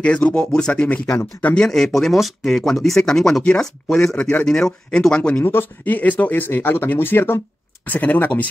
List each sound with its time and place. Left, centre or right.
0.0 s speech: centre
0.8 s speech: left
1.6 s speech: centre
4.2 s speech: centre
5.4 s speech: left